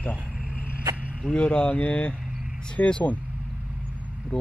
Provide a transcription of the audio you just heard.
무열왕의 세손으로.